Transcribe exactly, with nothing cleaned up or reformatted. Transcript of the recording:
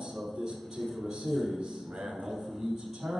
Of this particular series. I'd like for you to turn.